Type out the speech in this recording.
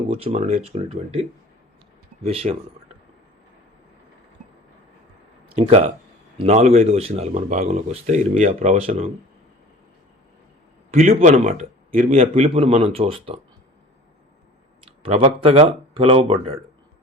గురించి మనం నేర్చుకునేటువంటి విషయం అన్నమాట. ఇంకా 4-5 వచనాలు మన భాగంలోకి వస్తే యిర్మీయా ప్రవచనం పిలుపు అన్నమాట. యిర్మీయా పిలుపును మనం చూస్తాం. ప్రవక్తగా పిలువబడ్డాడు.